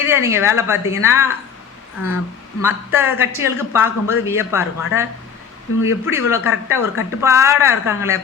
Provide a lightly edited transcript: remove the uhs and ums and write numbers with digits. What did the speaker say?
நீங்கள் வேலை பார்த்தீங்கன்னா மற்ற கட்சிகளுக்கு பார்க்கும்போது வியப்பாக இருக்கும். அட இவங்க எப்படி இவ்வளோ கரெக்டாக ஒரு கட்டுப்பாடாக இருக்காங்களே.